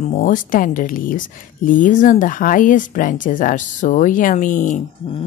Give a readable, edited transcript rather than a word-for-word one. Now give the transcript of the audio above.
Most tender leaves, leaves on the highest branches are so yummy.